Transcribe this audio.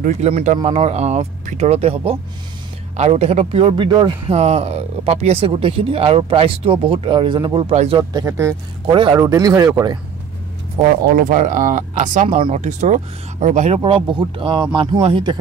2 কিলোমিটাৰমানৰ ভিতৰতে হ'ব। আৰু তেখেতৰ পিয়'ৰ ব্ৰিডৰ পাপি আছে গোটেইখিনি আৰু প্ৰাইচটোও বহুত ৰিজনেবল প্ৰাইজত তেখেতে কৰে আৰু ডেলিভাৰীও কৰে for all over Assam আৰু নৰ্থ ইষ্টৰো। আৰু বাহিৰৰ পৰাও বহুত মানুহ আহি তেখেত।